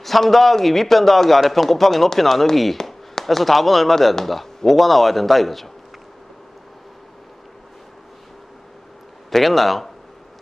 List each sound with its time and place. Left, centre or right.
0.0 s a man's voice: centre
3.2 s a sound: left
3.5 s a man's voice: centre
9.3 s a man's voice: centre